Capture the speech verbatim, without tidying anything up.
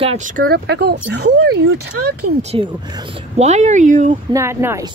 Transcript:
Got skirt up. I go, who are you talking to? Why are you not nice?